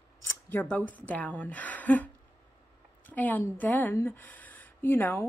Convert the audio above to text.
You're both down. And then, you know,